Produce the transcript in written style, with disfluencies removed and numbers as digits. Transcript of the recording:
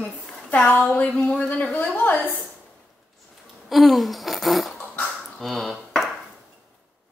Foul even more than it really was.